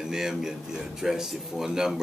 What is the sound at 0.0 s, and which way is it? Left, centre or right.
Speech, centre.